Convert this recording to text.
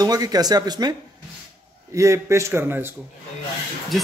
दूंगा कि कैसे आप इसमें ये पेस्ट करना है इसको। जिस।